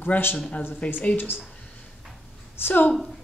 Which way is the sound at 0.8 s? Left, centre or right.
Left.